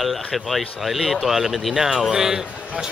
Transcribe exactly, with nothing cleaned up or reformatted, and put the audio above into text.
על החברה הישראלית או על המדינה או על...